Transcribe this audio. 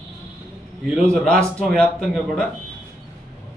ఈరోజు రాష్ట్రం వ్యాప్తంగా కూడా.